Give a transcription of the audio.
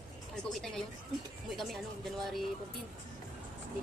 Ay, uwi tayo ngayon. Umuwi kami, ano, January 14. Hindi.